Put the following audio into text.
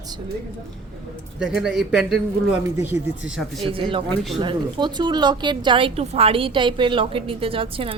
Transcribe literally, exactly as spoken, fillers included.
দেখেন, এই প্যান্টেনগুলো আমি দেখিয়ে দিচ্ছি সাথে সাথে, অনেক সুন্দর। প্রচুর লকেট, যারা একটু ভারী টাইপের লকেট নিতে যাচ্ছেন। আমি।